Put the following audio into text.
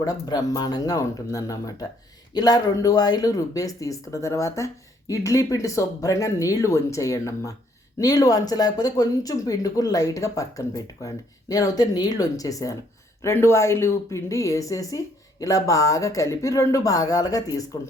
కూడా బ్రహ్మాండంగా ఉంటుందన్నమాట. ఇలా రెండు వాయిలు రుబ్బేసి తీసుకున్న తర్వాత ఇడ్లీ పిండి శుభ్రంగా నీళ్లు వంచేయండి అమ్మ. నీళ్లు వంచలేకపోతే కొంచెం పిండుకుని లైట్గా పక్కన పెట్టుకోండి. నేనైతే నీళ్లు వంచేసాను. రెండు వాయిలు పిండి వేసేసి ఇలా బాగా కలిపి రెండు భాగాలుగా తీసుకుంటున్నాను.